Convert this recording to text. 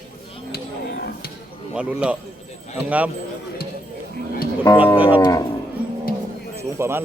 หัวหลุนแล้ว งามๆ อ้วนๆ เลยครับ สูงประมาณ